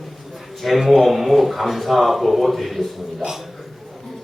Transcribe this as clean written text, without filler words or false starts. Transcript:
재무 업무 감사 보고 드리겠습니다.